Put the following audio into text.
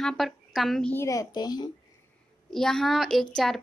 पर कम ही रहते हैं। यहाँ एक चार।